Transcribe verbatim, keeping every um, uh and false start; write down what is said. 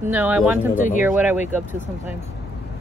No, I want him to hear what I wake up to sometimes.